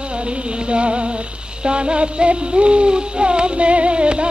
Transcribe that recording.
Sana tek buto.